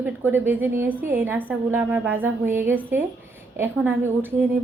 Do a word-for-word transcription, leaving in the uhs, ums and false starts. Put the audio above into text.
করে ভেজে নিয়েছি। এই নাস্তাগুলো আমার ভাজা হয়ে গেছে, এখন আমি উঠিয়ে নিব।